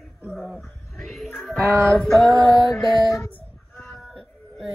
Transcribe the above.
Alphabet.